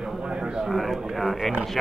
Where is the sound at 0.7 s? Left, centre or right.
Centre.